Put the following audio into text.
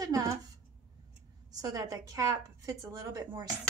Enough so that the cap fits a little bit more